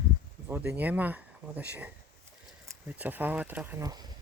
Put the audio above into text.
Wody nie ma, woda się wycofała trochę, no.